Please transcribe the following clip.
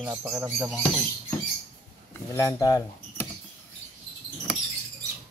Pinapakiramdaman ko eh. Sige lang, tol.